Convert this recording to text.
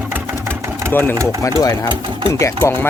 ตัว 16 มาด้วยนะครับเพิ่งแกะกล่องมา